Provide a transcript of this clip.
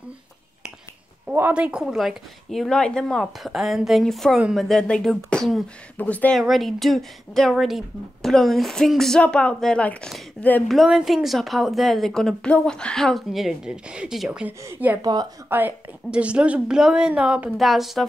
What are they called? Like, you light them up and then you throw them and then they go boom, because they're already blowing things up out there. Like, they're blowing things up out there. They're gonna blow up a house. You know, just joking. Yeah, but there's loads of blowing up and that stuff.